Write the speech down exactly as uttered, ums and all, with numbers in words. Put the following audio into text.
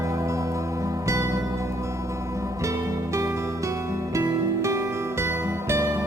(no speech)